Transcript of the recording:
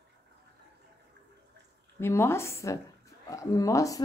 Me mostra.